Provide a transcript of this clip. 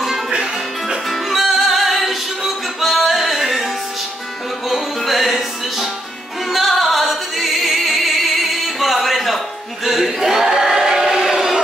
Mesmo que penses que me convences, nada te digo. Vou lá ver então. De